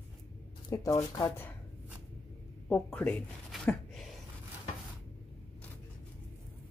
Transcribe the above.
Petalkat u kryn.